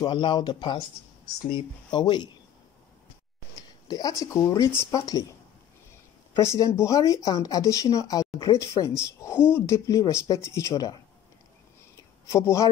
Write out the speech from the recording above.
To allow the past slip away. The article reads partly, President Buhari and Adesina are great friends who deeply respect each other. For Buhari,